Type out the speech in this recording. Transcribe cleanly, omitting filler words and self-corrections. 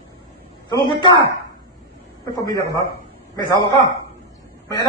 Sumagot ka! May pamilya ka ba? May asawa ka? May anak?